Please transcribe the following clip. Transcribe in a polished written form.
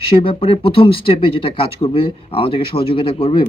সে ব্যাপারে প্রথম স্টেপে যেটা কাজ করবে, আমাদেরকে সহযোগিতা করবে।